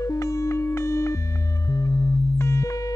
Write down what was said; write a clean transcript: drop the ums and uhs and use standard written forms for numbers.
(no speech)